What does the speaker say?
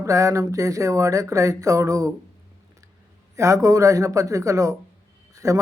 ప్రయాణం చేసేవాడే క్రైస్తవుడు. యాకోబు రాసిన పత్రికలో శ్రమ.